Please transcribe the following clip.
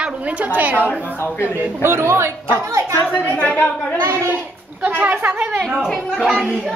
Đứng lên trước chè đâu. Ừ đúng rồi. Cho những người cao. Sếp đứng ngay cao, cao nhất. Này, con trai sang hết về đứng trên. Con.